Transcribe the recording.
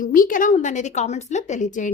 మీకు ఎలా ఉందనేది కామెంట్స్లో తెలియజేయండి.